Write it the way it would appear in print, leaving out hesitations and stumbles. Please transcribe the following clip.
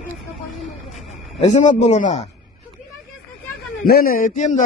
ऐसे मत बोलो ना। नहीं, नहीं, ATM.